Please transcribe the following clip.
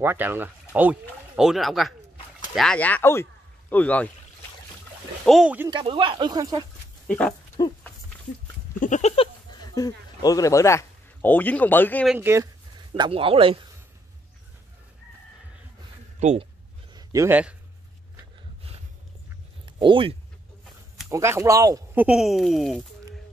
Quá trời luôn à. Ôi, ôi nó động kìa. Dạ dạ, ui. Ui rồi. Ô, dính cá bự quá. Ôi khoan khoan. Ôi con này bự ra. Ôi dính con bự cái bên kia. Động ổ liền. Ù, dữ thiệt. Ui, con cá khổng lồ.